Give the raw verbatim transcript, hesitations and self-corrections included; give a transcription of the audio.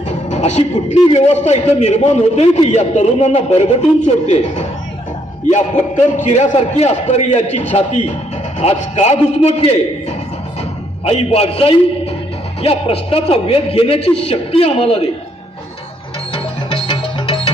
अशी कुठली व्यवस्था इथं निर्माण होते की या तरुणांना बरबटून सोडते? या भक्कम चिऱ्यासारखी असणारी याची छाती आज का घुसमटते? आई वाघजाई, या प्रश्नाचा वेध घेण्याची शक्ती आम्हाला दे.